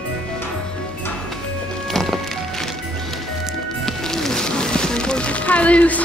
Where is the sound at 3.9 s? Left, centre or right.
Centre.